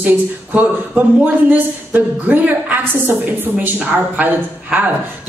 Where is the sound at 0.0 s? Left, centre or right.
Right.